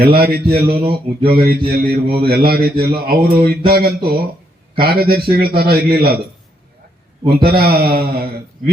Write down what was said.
ಎಲ್ಲ ರೀತಿಯಲ್ಲೂ, ಉದ್ಯೋಗ ರೀತಿಯಲ್ಲಿ ಇರ್ಬೋದು, ಎಲ್ಲ ರೀತಿಯಲ್ಲೂ ಅವರು ಇದ್ದಾಗಂತೂ ಕಾರ್ಯದರ್ಶಿಗಳ ತರ ಇರಲಿಲ್ಲ. ಅದು ಒಂಥರ.